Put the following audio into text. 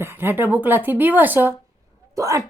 ટાઢા ટબુકલાથી બીવશ તો આ.